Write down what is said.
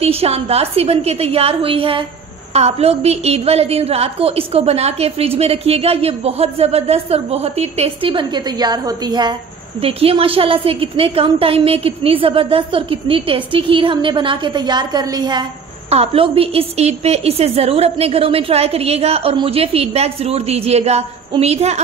शानदार सी बन के तैयार हुई है। आप लोग भी ईद वाले दिन रात को इसको बना के फ्रिज में रखिएगा, ये बहुत ज़बरदस्त और बहुत ही टेस्टी बन के तैयार होती है। देखिए माशाल्लाह से कितने कम टाइम में कितनी ज़बरदस्त और कितनी टेस्टी खीर हमने बना के तैयार कर ली है। आप लोग भी इस ईद पे इसे ज़रूर अपने घरों में ट्राई करिएगा और मुझे फीडबैक ज़रूर दीजिएगा। उम्मीद है।